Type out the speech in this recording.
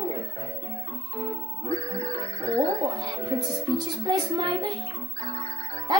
Oh, at Princess Peach's place, maybe? That